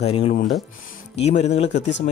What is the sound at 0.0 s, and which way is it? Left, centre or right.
Speech, left.